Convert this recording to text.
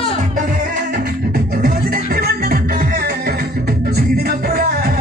రోజు తెచ్చి.